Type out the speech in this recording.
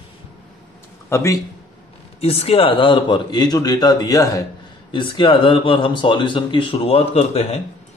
अभी इसके आधार पर, ये जो डेटा दिया है इसके आधार पर हम सॉल्यूशन की शुरुआत करते हैं।